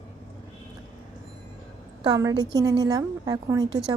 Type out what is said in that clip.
তো আমরা এটা কিনে নিলাম। এখন একটু যাব।